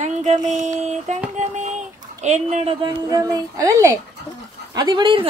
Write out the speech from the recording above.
തങ്കമേ തങ്കമേ എന്നോട് തങ്കമേ, അതല്ലേ? അതിവിടെ ഇരുന്ന.